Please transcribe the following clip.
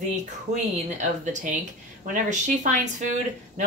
The queen of the tank. Whenever she finds food, no